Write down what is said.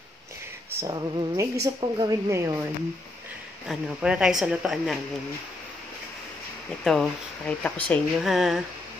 So, ang naisip kong gawin ngayon, punta tayo sa lutuan namin. Ito, pakita ko sa inyo ha.